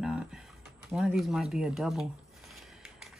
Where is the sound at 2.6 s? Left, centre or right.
Centre.